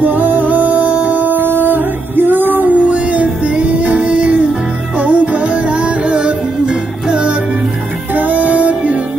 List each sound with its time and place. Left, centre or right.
0.0 s music: right
1.4 s music: right
2.7 s music: right
8.1 s music: right